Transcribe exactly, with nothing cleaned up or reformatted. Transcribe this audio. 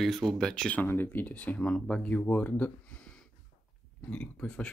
YouTube ci sono dei video, si chiamano Buggy World, in cui facevo.